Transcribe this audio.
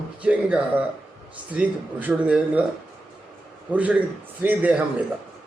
ముఖ్యంగా స్త్రీకి పురుషుడి దేహం మీద, పురుషుడికి స్త్రీ దేహం మీద.